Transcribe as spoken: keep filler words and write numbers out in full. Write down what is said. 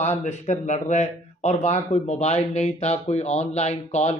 वहाँ लश्कर लड़ रहा है और वहाँ कोई मोबाइल नहीं था, कोई ऑनलाइन कॉल।